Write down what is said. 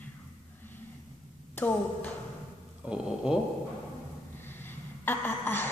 Taupe. O O O. A A A.